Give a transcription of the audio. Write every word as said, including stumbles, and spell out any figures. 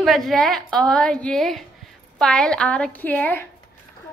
बज रहा है और ये पायल आ रखी है।